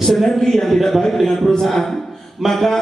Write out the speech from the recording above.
Sinergi yang tidak baik dengan perusahaan, maka